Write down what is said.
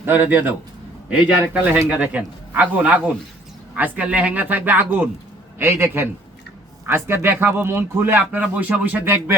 ধরে দিয়ে দাও। এই যে আরেকটা লেহেঙ্গা দেখেন, আগুন আগুন। আজকে লেহেঙ্গা থাকবে আগুন। এই দেখেন, আজকে দেখাবো মন খুলে, আপনারা বসে বসে দেখবেন।